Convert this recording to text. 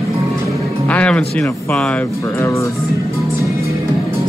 I haven't seen a 5 forever.